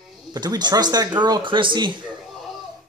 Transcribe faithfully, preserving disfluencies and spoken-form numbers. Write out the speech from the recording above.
But do we trust that girl, Chrissy?